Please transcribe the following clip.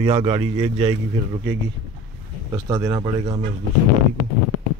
या गाड़ी एक जाएगी फिर रुकेगी, रास्ता देना पड़ेगा हमें उस दूसरी गाड़ी को।